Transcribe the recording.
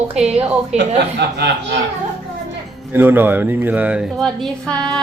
เคก็โอเคแล้ว เมนูหน่อยวันนี้มีอะไร สวัสดีค่ะ